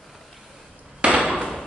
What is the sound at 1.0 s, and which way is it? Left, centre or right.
Hammer, right.